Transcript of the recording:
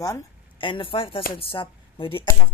And 5,000 sub by the end of.